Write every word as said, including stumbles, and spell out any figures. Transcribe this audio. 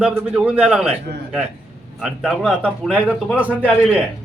तुम्ही निवडून द्यायला लागलाय काय, आणि त्यामुळे आता पुन्हा एकदा तुम्हाला संधी आलेली आहे.